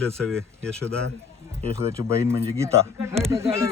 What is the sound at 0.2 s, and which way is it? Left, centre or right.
Speech, centre.